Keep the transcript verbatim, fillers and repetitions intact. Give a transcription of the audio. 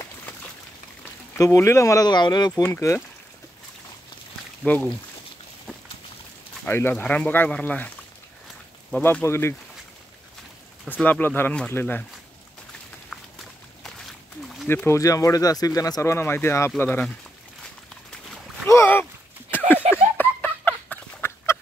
तो बोललेला मला, तो गावलेला फोन कर, बघू. आईला धरण बघ काय भरला बाबा, पगली कसला आपला धरण भरलेला आहे. जे फौजी आंबोडेचं असेल त्यांना सर्वांना माहिती आहे हा आपला धरण.